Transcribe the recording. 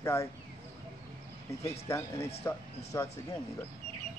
Guy, he takes down and he starts again. He goes.